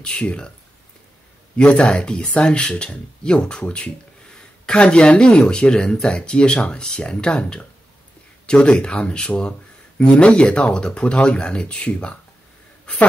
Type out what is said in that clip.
去了。约在第三时辰，又出去，看见另有些人在街上闲站着，就对他们说：“你们也到我的葡萄园里去吧。”